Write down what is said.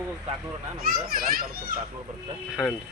ಕಾಕ್ನೂರನ ನಮ್ದು, ಬದಾಮಿ ತಾಲೂಕು ಕಾಕನೂರು ಬರುತ್ತೆ. ಹಾಂ ರೀ.